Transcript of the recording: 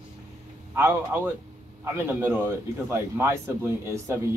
I'm in the middle of it because like my sibling is 7